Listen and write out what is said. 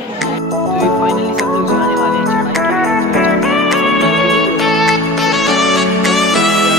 तो ये फाइनली सब लोग जाने वाले हैं चढ़ाई के लिए।